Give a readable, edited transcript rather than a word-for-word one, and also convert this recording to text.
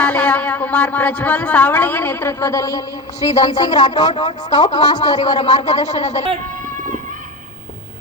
ಶಾಲೆಯ ಕುಮಾರ್ ಪ್ರಜ್ವಲ್ ಸಾವಳಗಿ ನೇತೃತ್ವದಲ್ಲಿ Shri Dhan Singh Rathod scout master ಇವರ ಮಾರ್ಗದರ್ಶನದಲ್ಲಿ.